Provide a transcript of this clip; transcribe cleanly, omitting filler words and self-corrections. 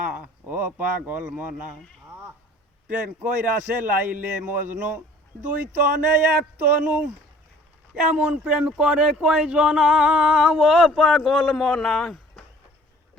ও পাগল মনা। প্রেম কইরা সে লাইলে মজনু, দুই তনে এক তনু, এমন প্রেম করে কয়জনা, ও পাগল মনা।